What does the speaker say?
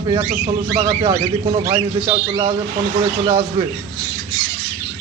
পেয়ে যাচ্ছে 1600 টাকা পেয়ার। যদি কোনো ভাই নিতে চাও চলে আসবে, ফোন করে চলে আসবে।